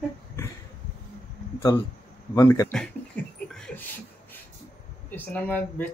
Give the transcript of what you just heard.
चल बंद कर। इसने मैं।